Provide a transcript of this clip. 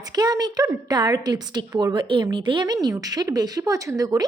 আজকে আমি একটু ডার্ক লিপস্টিক পরবো। এমনিতেই আমি নিউড শেড বেশি পছন্দ করি।